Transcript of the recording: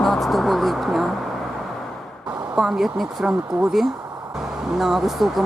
15 липня. Пам'ятник Франкові на високому.